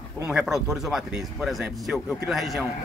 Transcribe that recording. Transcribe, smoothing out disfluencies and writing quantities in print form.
Como reprodutores ou matrizes. Por exemplo, se eu crio na região